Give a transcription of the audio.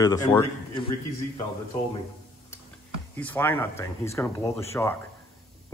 And Ricky Ziegfelder told me, he's flying that thing. He's going to blow the shock.